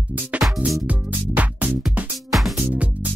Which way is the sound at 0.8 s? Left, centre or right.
Right.